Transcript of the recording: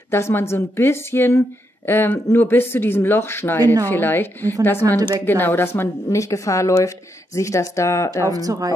Dass man so ein bisschen nur bis zu diesem Loch schneidet vielleicht, dass man nicht Gefahr läuft, sich das da aufzureißen.